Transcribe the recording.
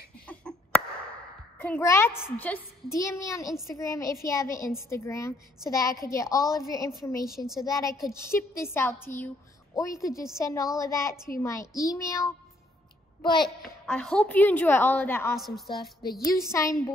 Congrats. Just DM me on Instagram if you have an Instagram so that I could get all of your information so that I could ship this out to you. Or you could just send all of that to my email. But I hope you enjoy all of that awesome stuff. The Usign.